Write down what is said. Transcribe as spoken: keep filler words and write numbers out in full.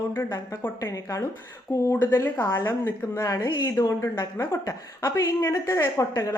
ഉണ്ടാക്കുന്ന കൊട്ടേനേക്കാളും കൂടുതൽ കാലം നിൽക്കുന്നതാണ് ഇതുകൊണ്ട് ഉണ്ടാക്കുന്ന കൊട്ട. അപ്പോൾ ഇങ്ങനത്തെ കൊട്ടകൾ.